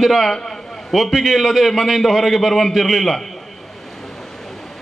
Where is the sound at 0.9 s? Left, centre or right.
Centre.